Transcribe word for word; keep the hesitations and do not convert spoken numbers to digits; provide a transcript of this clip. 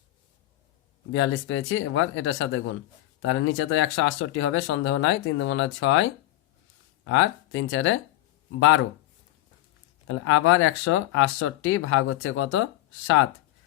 বিয়াল্লিশ পেয়েছি। এবার এটার সাথে গুণ, তাহলে নিচে তো একশো আটষট্টি হবে, সন্দেহ নাই। তিন দুগুণা ছয় আর তিন চারে বারো। তাহলে আবার একশো আটষট্টি ভাগ হচ্ছে কত? সাত।